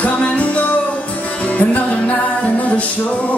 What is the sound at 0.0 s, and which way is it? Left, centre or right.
Music, left.